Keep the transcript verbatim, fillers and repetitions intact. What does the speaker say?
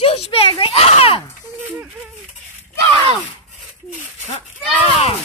Douchebag, right? Ah! Ah! Ah!